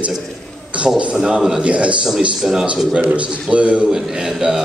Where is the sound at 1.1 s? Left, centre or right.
Centre.